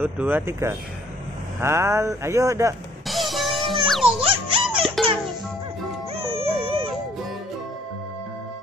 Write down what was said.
2, 3. Ayo, dak.